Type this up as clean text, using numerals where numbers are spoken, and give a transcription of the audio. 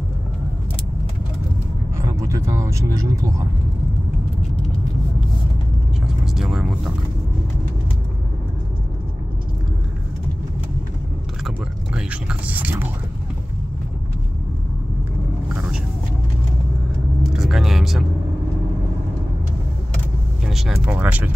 Работает она очень даже неплохо. Сейчас мы сделаем вот так. Только бы гаишников здесь не было. Короче, разгоняемся. И начинаем поворачивать.